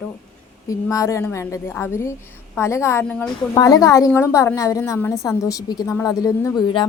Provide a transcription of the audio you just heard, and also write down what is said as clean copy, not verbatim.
പിന്മാറുകയാണ് വേണ്ടത്. അവർ പല കാരണങ്ങൾ കൊണ്ട് പല കാര്യങ്ങളും പറഞ്ഞ് അവർ നമ്മളെ സന്തോഷിപ്പിക്കും. നമ്മൾ അതിലൊന്നും വീഴാൻ.